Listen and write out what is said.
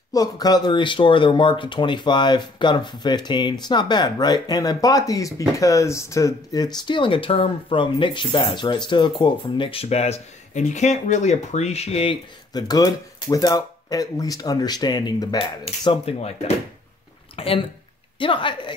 Local cutlery store, they were marked at 25, got them for 15. It's not bad, right? And I bought these because it's stealing a term from Nick Shabazz, right? Still a quote from Nick Shabazz. And you can't really appreciate the good without at least understanding the bad. It's something like that. And, you know,